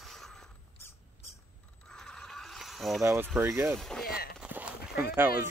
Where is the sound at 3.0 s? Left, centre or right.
Right.